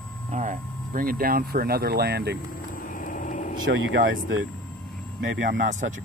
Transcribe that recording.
All right, bring it down for another landing. Show you guys that maybe I'm not such a